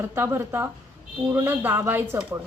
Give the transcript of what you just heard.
भरता भरता पूर्ण दाबायचं पण.